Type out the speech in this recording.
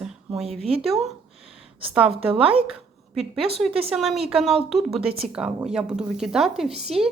Моє відео. Ставте лайк, підписуйтеся на мій канал, тут буде цікаво. Я буду викидати всі.